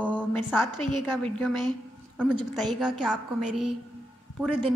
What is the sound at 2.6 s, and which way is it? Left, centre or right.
A woman's voice, centre.